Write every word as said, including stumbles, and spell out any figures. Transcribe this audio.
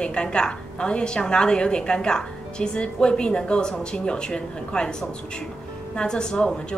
点尴尬，然后也想拿的有点尴尬，其实未必能够从亲友圈很快的送出去嘛。那这时候我们就。